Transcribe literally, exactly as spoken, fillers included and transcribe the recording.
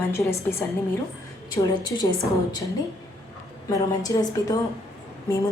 మంచి రెసిపీస్ అన్నీ మీరు చూడొచ్చు, చేసుకోవచ్చండి. మరో మంచి రెసిపీతో మీ.